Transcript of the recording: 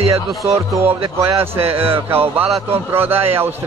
Jednu sortu ovde koja se kao Balaton prodaje, a u